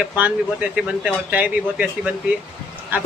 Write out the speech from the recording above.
पान भी बहुत अच्छे बनते हैं और चाय भी बहुत ही अच्छी बनती है। आप।